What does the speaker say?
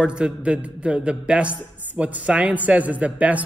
The best, what science says is the best.